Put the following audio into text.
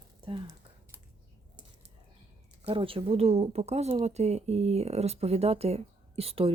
Так. Коротше, буду показувати і розповідати історію.